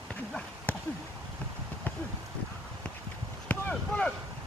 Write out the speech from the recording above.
Assis. Assis. Prends-le, prends-le.